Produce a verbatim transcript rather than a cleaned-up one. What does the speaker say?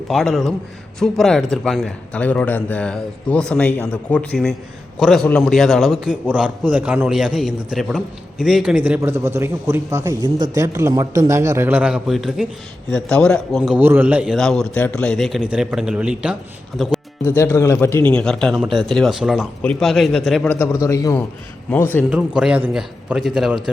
பாடல்களும் சூப்பராக எடுத்திருப்பாங்க. தலைவரோட அந்த யோசனை, அந்த கோட் சீனு குறை சொல்ல முடியாத அளவுக்கு ஒரு அற்புத காணொலியாக இந்த திரைப்படம். இதயக்கனி திரைப்படத்தை பொறுத்த வரைக்கும் குறிப்பாக இந்த தேட்டரில் மட்டும்தாங்க ரெகுலராக போயிட்டுருக்கு. இதை தவிர உங்கள் ஊர்களில் ஏதாவது ஒரு தேட்டரில் இதயக்கனி திரைப்படங்கள் வெளியிட்டால் அந்த இந்த தேட்டருங்களை பற்றி நீங்கள் கரெக்டாக நம்மகிட்ட தெளிவாக சொல்லலாம். குறிப்பாக இந்த திரைப்படத்தை பொறுத்த வரைக்கும் மவுஸ் என்றும் குறையாதுங்க. புரட்சித் தலைவர்.